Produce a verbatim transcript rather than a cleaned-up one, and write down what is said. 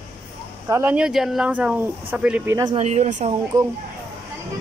Kala nyo dyan lang sa, Hong- sa Pilipinas, nandito na sa Hong Kong.